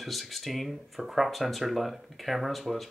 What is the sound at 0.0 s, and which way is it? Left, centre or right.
Speech, centre.